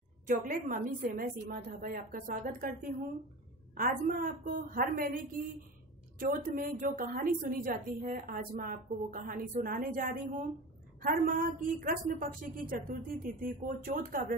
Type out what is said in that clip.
Chocolate mummy से मैं सीमा धाभाई आपका स्वागत करती हूँ। आज मैं आपको हर महीने की चौथ में जो कहानी सुनी जाती है, आज मैं आपको वो कहानी सुनाने जा रही हूँ। हर माह की कृष्ण पक्ष की चतुर्थी तिथि को चौथ का व्रत।